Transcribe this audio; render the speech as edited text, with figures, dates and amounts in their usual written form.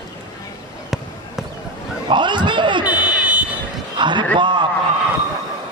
और स्पीड, अरे बाप।